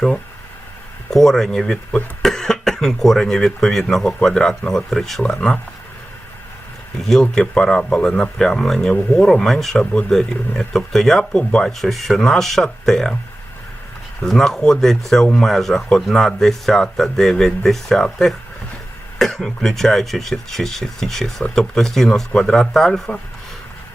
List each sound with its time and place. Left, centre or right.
1.1 s speech: centre
7.0 s speech: centre
11.8 s speech: centre
14.2 s speech: centre
22.3 s speech: centre
22.5 s speech: centre